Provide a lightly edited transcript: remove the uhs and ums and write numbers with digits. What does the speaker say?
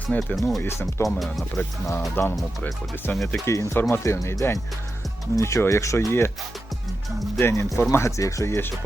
Пояснити, ну і симптоми, наприклад, на даному прикладі. Сьогодні такий інформативний день. Ну нічого, якщо є день інформації, якщо є що.